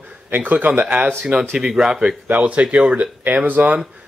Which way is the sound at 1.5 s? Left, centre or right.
Centre.